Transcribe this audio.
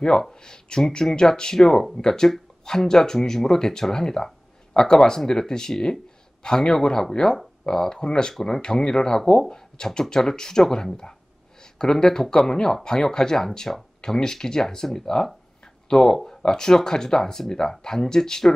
중증자 치료, 그러니까 즉 환자 중심으로 대처를 합니다. 아까 말씀드렸듯이 방역을 하고요. 코로나19는 격리를 하고 접촉자를 추적을 합니다. 그런데 독감은요, 방역하지 않죠. 격리시키지 않습니다. 또 추적하지도 않습니다. 단지 치료를